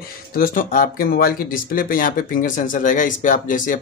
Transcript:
तो दोस्तों आपके मोबाइल की डिस्प्ले पे यहाँ पे फिंगर सेंसर रहेगा, इस पर आप जैसे